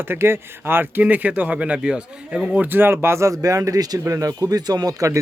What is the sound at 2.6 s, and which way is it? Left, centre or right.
Speech, right.